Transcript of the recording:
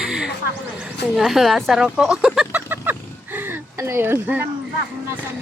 Nasa roko. Ano yun? Alam mo ba kung nasan?